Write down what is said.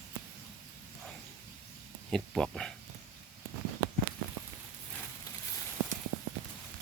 เห็ดปวก